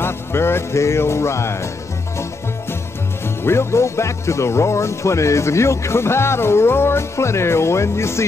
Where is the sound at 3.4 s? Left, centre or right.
Left.